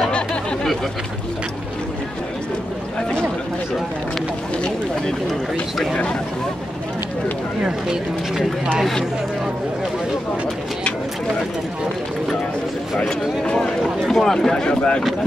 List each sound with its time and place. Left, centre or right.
14.0 s speech: centre